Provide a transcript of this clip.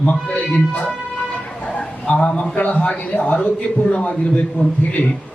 ಮಕ್ಕಳಿಗಿಂತ ಆ ಮಕ್ಕಳ ಹಾಗೆಯೇ ಆರೋಗ್ಯಪೂರ್ಣವಾಗಿರಬೇಕು ಅಂತ ಹೇಳಿ.